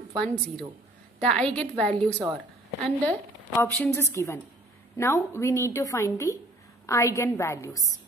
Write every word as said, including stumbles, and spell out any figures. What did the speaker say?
one zero. The eigenvalues are, and the options is given. Now we need to find the eigenvalues.